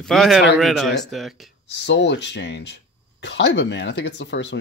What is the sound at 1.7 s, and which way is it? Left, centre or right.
Speech, left.